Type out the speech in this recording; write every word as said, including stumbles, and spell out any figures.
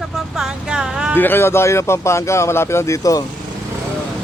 Sa Pampanga. Hindi na kayo dadayo ng Pampanga, malapit lang dito.